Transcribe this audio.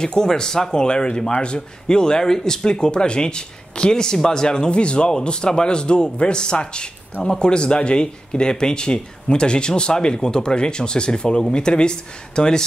De conversar com o Larry DiMarzio e o Larry explicou pra gente que eles se basearam no visual nos trabalhos do Versace. Então é uma curiosidade aí que de repente muita gente não sabe, ele contou pra gente, não sei se ele falou em alguma entrevista. Então eles